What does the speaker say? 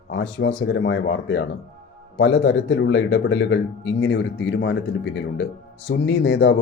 ആശ്വാസകരമായ വാർത്തയാണ്. പലതരത്തിലുള്ള ഇടപെടലുകൾ ഇങ്ങനെ ഒരു തീരുമാനത്തിന് പിന്നിലുണ്ട്. സുന്നി നേതാവ്.